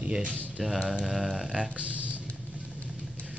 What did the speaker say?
It's X.